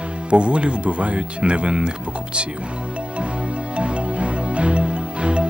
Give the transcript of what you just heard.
поволі вбивають невинних покупців.